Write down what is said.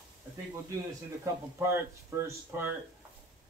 I think we'll do this in a couple parts. First part,